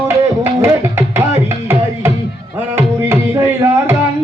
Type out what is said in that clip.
ஹரி ஹரி மனமுருகி. செய்தார்.